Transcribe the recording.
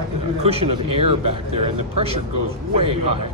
cushion of air back there, and the pressure goes way high.